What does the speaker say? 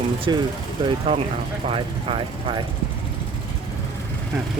ผมชื่อเคยท่องเอาไปไปไป อ่ะ